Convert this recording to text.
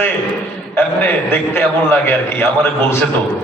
এমনি দেখতে এমন লাগে আর কি, আমারে বলছে তো।